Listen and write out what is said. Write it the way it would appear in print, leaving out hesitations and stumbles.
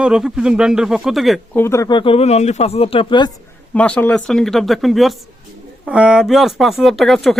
Rafiq pigeon ব্র্যান্ডের পক্ষ থেকে কবুতর ক্রয় করবেন, অনলি 5000 টাকা প্রাইস। মাশাআল্লাহ, স্ট্যান্ডিং গেটআপ দেখবেন ভিউয়ার্স। ভিউয়ার্স, 5000 টাকার চোখে।